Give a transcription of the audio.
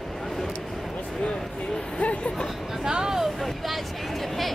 What's good, kid? No, but you gotta change your pay.